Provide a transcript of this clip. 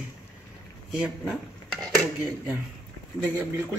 ये अपना हो गया एकदम। देखिए बिल्कुल।